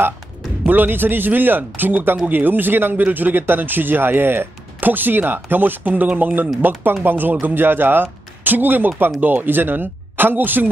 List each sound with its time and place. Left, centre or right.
0.7 s speech: right
3.0 s speech: right
4.8 s speech: right